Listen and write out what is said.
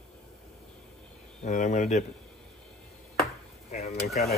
And then I'm going to dip it. And then kind of